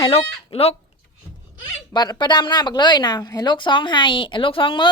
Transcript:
ให้ลก บัดไปดำนาบักเลยนะ ให้ลกสองไฮ่ ให้ลกสองมื